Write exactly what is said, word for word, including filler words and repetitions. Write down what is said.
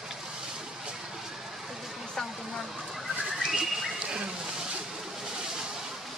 ពីសង់ពីណា។